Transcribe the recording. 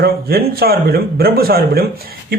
என் சார்பிலும் பிரபு சார்பிலும்.